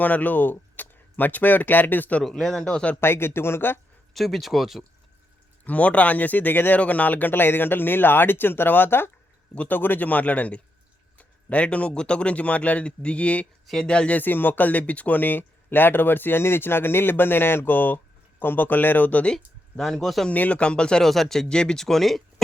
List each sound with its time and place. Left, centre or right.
0.0 s speech: left
2.2 s speech: centre
3.0 s speech: left
4.1 s speech: centre
5.6 s speech: left
14.2 s speech: left
19.3 s speech: centre
20.3 s speech: left
21.0 s speech: centre